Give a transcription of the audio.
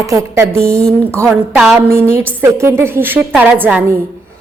এক একটা দিন, ঘন্টা, মিনিট, সেকেন্ডের হিসেব তারা জানে।